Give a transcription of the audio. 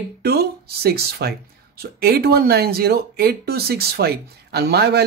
8265. So 8190 8265, and my value.